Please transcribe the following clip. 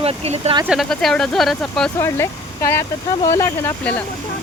सुरुवात केली तर अचानकच एवढा जोराचा पाऊस वाढलाय. काय आता थांबावं लागेल आपल्याला.